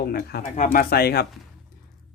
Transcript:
นะครับมาใส่ครับ